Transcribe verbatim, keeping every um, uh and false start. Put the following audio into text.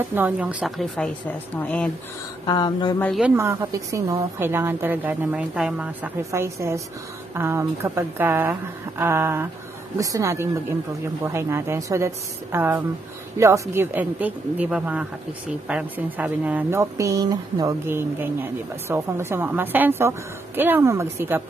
Noon yung sacrifices, no? And um, normal yun, mga kapixie, no? Kailangan talaga na meron tayong mga sacrifices um, kapag ka, uh, gusto nating mag-improve yung buhay natin. So, that's um, law of give and take, di ba, mga kapixie? Parang sinasabi na no pain, no gain, ganyan, di ba? So, kung gusto mo umasenso, kailangan mo magsikap.